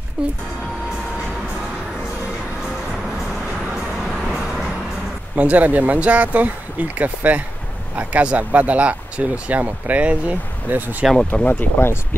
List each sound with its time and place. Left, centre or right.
0.2 s speech: right
5.3 s speech: right
11.3 s speech: left
11.8 s speech: left